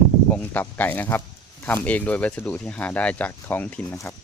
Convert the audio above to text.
กรงตับไก่นะครับทำเองโดยวัสดุที่หาได้จากท้องถิ่นนะครับ